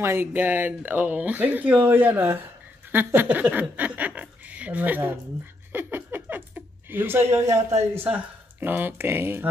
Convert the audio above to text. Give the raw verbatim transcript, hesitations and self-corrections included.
My God. Oh. Thank you, yan ah. Ano kan? Yung sa'yo yata yung isa. Okay.